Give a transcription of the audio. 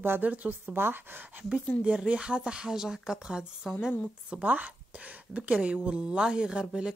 درتو الصباح، حبيت ندير ريحه تاع حاجة هكا traditionnelle من الصباح بكري، والله غير بالك.